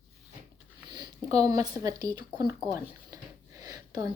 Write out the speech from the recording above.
ก็มาสวัสดีทุกคนก่อน ตอน